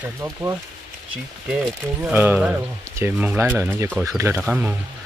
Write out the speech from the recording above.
Chỉ mong lái lời nó chỉ có sụt lời đặc mong.